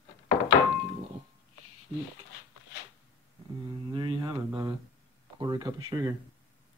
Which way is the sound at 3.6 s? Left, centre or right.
Right.